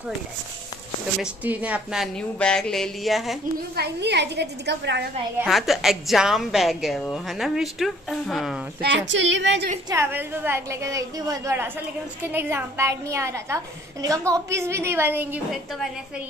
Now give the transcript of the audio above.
तो मिष्टी ने अपना न्यू बैग ले लिया है। न्यू बैग नहीं, राधिका दीदी का पुराना बैग है। हाँ, तो एग्जाम बैग है वो, है ना मिष्टू? हाँ, तो एक्चुअली मैं जो एक ट्रैवल में बैग लेकर गई थी बहुत बड़ा सा, लेकिन उसके अंदर एग्जाम पैड नहीं आ रहा था। मैंने कहा कॉपीज भी नहीं बनेंगी फिर, तो मैंने फिर।